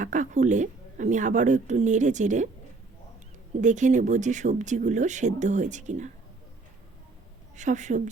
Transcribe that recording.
ঢাকা খুলে আমি আবারও একটু নেড়ে চেড়ে দেখে নেব যে সবজিগুলো সেদ্ধ হয়েছে কিনা। সব সবজি।